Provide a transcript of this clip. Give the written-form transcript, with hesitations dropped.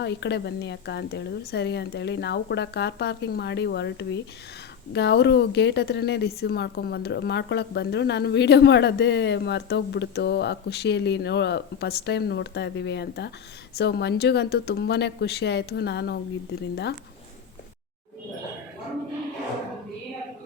ಈ ಕಡೆ ಬನ್ನಿ ಅಕ್ಕ ಅಂತ ಹೇಳಿದ್ರು. ಸರಿ ಅಂತೇಳಿ ನಾವು ಕೂಡ ಕಾರ್ ಪಾರ್ಕಿಂಗ್ ಮಾಡಿ ಹೊರಟ್ವಿ. ಅವರು ಗೇಟ್ ಹತ್ರನೇ ರಿಸೀವ್ ಮಾಡ್ಕೊಂಬಂದರು, ಮಾಡ್ಕೊಳಕ್ಕೆ ಬಂದರು. ನಾನು ವೀಡಿಯೋ ಮಾಡೋದೇ ಮರ್ತೋಗ್ಬಿಡ್ತು ಆ ಖುಷಿಯಲ್ಲಿ, ಫಸ್ಟ್ ಟೈಮ್ ನೋಡ್ತಾ ಇದ್ದೀವಿ ಅಂತ. ಸೊ ಮಂಜುಗಂತೂ ತುಂಬಾ ಖುಷಿ ಆಯಿತು ನಾನು ಹೋಗಿದ್ದರಿಂದ.